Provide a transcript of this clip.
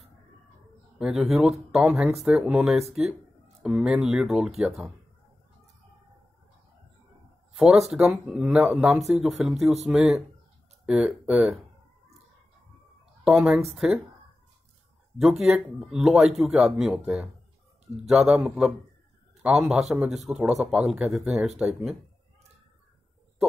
में जो hero Tom Hanks थे उन्होंने इसकी main lead role किया था। फॉरेस्ट गंप नाम से जो फिल्म थी उसमें टॉम हैंक्स थे, जो कि एक लो आईक्यू के आदमी होते हैं, ज़्यादा मतलब आम भाषा में जिसको थोड़ा सा पागल कह देते हैं इस टाइप में। तो